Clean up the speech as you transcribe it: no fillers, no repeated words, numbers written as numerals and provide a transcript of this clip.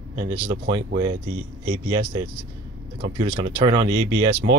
And this is the point where the ABS, the computer's going to turn on the ABS.